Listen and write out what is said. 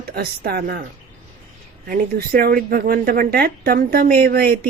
असताना. आणि दुसऱ्या ओळीत भगवंत म्हणतात, तम तम एव एति.